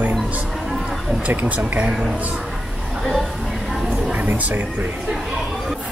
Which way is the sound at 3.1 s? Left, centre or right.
Centre.